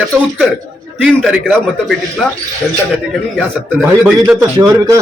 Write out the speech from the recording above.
याचं उत्तर 3 तारखेला मतपेटीतला जनता त्या ठिकाणी या सत्ता भाई, बघितलं तर शहर विकास.